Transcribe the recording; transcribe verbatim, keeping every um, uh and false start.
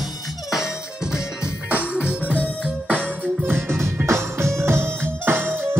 (no speech)